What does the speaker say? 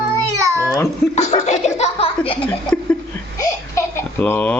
ร้อน ร้อ